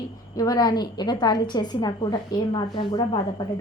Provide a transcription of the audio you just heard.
యువరాణి ఎగతాళి చేసినా కూడా ఏమాత్రం కూడా బాధపడడు.